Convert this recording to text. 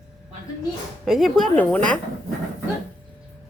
หวานขึ้นนี่ ไม่ใช่เพื่อนหนูนะ ขึ้น